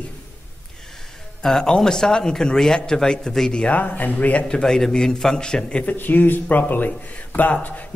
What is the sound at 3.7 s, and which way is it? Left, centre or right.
Speech, left.